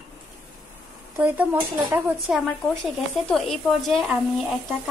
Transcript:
তো এই তো মশলাটা হচ্ছে আমার কষে গেছে। তো এই পর্যায়ে আমি একটা